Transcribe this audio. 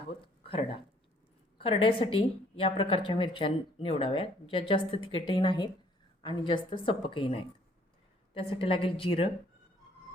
आहोत खरडा. खरड्यासाठी या प्रकारच्या मिरच्या निवडाव्या, ज्या जास्त तिखटही नाहीत आणि जास्त सपकही नाहीत. त्यासाठी लागेल जिरं.